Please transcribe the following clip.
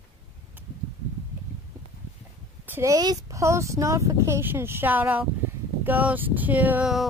Today's post notification shout out goes to